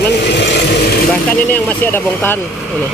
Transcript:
Bahkan ini yang masih ada bongkahan ini.